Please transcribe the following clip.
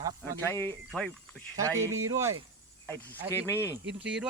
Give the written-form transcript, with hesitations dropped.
ครับตอนนี้ ใช้ ใช้เคมีด้วย ไอ้เคมี อินทรีย์ด้วย